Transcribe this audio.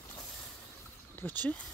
어디 갔지?